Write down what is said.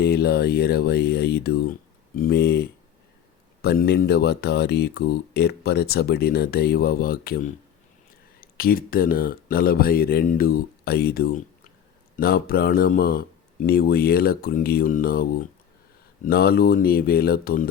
2025 మే 12వ తారీఖు ఏర్పరచబడిన దైవవాక్యం కీర్తన 42:5. నా ప్రాణమా, నీవు ఏల కృంగి ఉన్నావు? నాలో నీవేల తొందర?